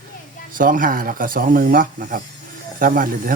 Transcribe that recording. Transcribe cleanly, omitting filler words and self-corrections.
25 แล้วก็ 21 เนาะนะครับ สามารถเล่นได้